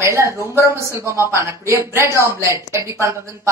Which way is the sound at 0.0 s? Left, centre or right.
Right.